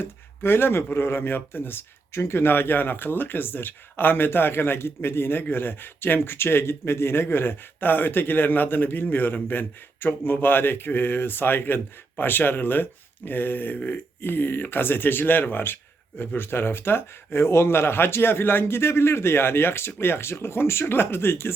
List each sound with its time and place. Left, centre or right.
0.0 s speech: left